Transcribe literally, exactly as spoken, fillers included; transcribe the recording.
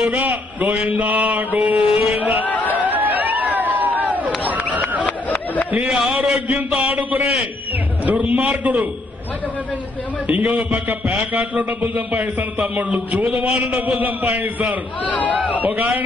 గోవిందా గోవిందా. మీ ఆరోగ్యంతో ఆడుకునే దుర్మార్గుడు. ఇంకొక పక్క పేకాట్లో డబ్బులు సంపాదిస్తారు తమ్ముళ్ళు, జూదవాడి డబ్బులు సంపాదిస్తారు. ఒక ఆయన.